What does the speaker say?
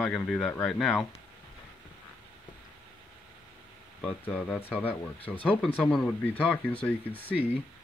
Not going to do that right now, but that's how that works. I was hoping someone would be talking so you could see.